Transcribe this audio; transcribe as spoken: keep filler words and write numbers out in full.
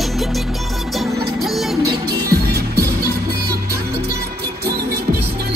(no speech)